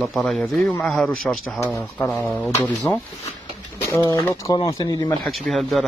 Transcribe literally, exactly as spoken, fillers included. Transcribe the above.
L'appareil هذه ومعها recharge تاعها قرعه odorisant. آه l'eau de Cologne ثاني اللي ما لحقش بها البارح.